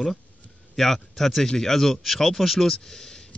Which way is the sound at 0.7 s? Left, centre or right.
Centre.